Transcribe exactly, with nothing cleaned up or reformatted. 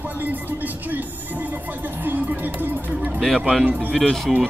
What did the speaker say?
They up on the video shoot.